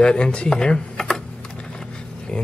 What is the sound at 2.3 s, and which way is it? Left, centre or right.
Speech, left.